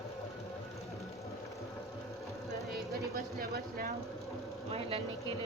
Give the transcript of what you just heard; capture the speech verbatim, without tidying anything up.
तर हे घरी बसल्या बसल्या महिलांनी केले.